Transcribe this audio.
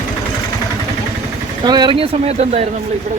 Sir ഇറങ്ങിയ സമയത്ത് എന്തായിരുന്നു നമ്മൾ ഇവിടെ?